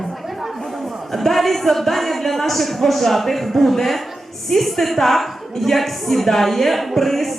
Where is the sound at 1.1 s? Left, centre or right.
Centre.